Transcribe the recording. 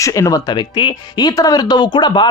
ಎನ್ನುವಂತ ವ್ಯಕ್ತಿ, ಈತನ ವಿರುದ್ಧವೂ ಕೂಡ.